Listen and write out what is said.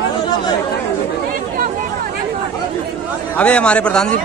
अभी हमारे प्रधान जी।